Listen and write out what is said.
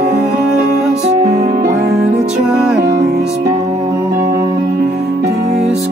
When a child is born, this.